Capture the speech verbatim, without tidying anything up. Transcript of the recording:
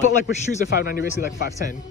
But like with shoes at five nine, you're basically like five ten.